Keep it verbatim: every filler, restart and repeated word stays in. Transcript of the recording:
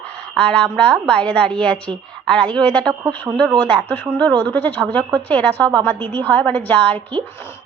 আর আমরা বাইরে দাঁড়িয়ে আছি। আর আজকের ওয়েদারটা খুব সুন্দর, রোদ এত সুন্দর রোদ উঠেছে, ঝকঝক করছে। এরা সব আমার দিদি হয়, মানে যা আর কি।